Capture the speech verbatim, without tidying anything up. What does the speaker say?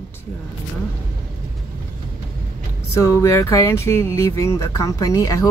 So we are currently leaving the company. I hope.